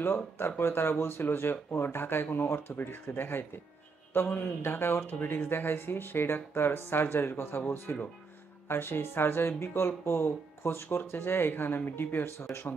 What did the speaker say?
তারপরে তারা বলছিল যে ঢাকায় কোনো অর্থোপেডিক্সকে দেখাইতে। তখন ঢাকায় অর্থোপেডিক্স দেখাইছি, সেই ডাক্তার সার্জারির কথা বলছিল। আর সেই সার্জারির বিকল্প খোঁজ করতে যেয়ে এখানে আমি ডিপিআর।